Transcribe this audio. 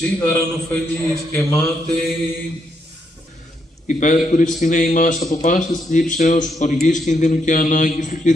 Σίδαραν ωφελείς και μάταιοι. Υπέρ του ρησθήναι ημάς από πάσης θλίψεως, οργής, κινδύνου και ανάγκης του.